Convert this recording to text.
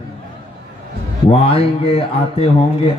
वो आएंगे, आते होंगे।